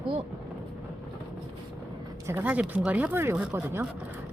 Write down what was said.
제가 사실 분갈이 해보려고 했거든요.